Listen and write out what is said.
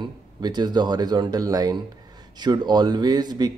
which is the horizontal line, should always be